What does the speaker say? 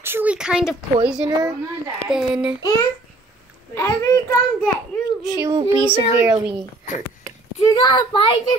Actually kind of poison her, then And every time that you she will be severely hurt. Do not buy the